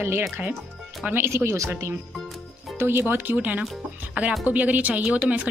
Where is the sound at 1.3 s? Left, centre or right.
Right.